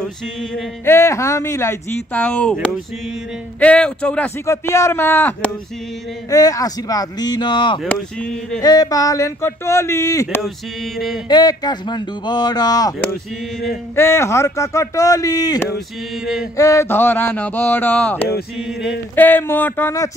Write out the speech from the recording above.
ए हामीलाई जिताओ। ए 84को तिहारमा ए आशीर्वाद लिन। ए बालेनको टोली ए काठमाडौँबाट। ए हर्कको टोली ए धरानबाट। ए मटन।